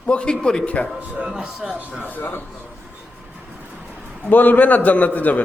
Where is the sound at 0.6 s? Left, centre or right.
Left.